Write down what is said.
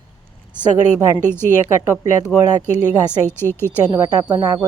सगळी भांडी जी एका टोपल्यात गोळा केली घासायची. किचन वाटा पण अगोदर.